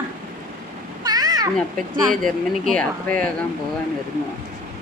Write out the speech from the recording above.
കുഞ്ഞപ്പച്ചിയെ ജർമ്മനിക്ക് യാത്രയാകാൻ പോകാൻ ഒരുങ്ങുക.